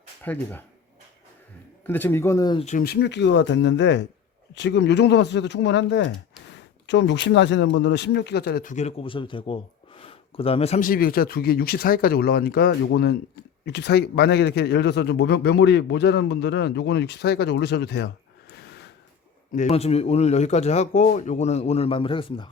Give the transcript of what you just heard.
8기가. 근데 지금 이거는 지금 16기가가 됐는데 지금 요 정도만 쓰셔도 충분한데 좀 욕심 나시는 분들은 16기가짜리 두 개를 꼽으셔도 되고, 그 다음에 32기가짜리 두 개 64기까지 올라가니까 요거는 64, 만약에 이렇게 예를 들어서 좀 메모리 모자란 분들은 요거는 64기까지 올리셔도 돼요. 네, 이거는 지금 오늘 여기까지 하고 요거는 오늘 마무리 하겠습니다.